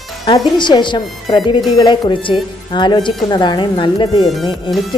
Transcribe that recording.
അതിനുശേഷം പ്രതിവിധികളെക്കുറിച്ച് ആലോചിക്കുന്നതാണ് നല്ലത് എന്ന് എനിക്ക്.